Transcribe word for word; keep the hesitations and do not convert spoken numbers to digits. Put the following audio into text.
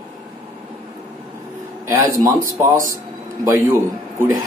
As months pass by, you could.